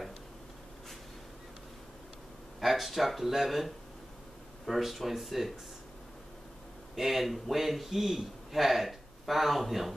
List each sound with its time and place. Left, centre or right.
2.6 s a man's voice: centre
7.0 s a man's voice: centre